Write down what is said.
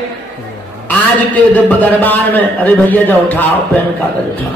आज के दिव्य दरबार में, अरे भैया जाओ उठाओ पेन कागज उठाओ।